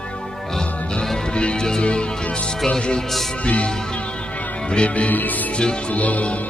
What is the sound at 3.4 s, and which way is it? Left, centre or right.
Music, left.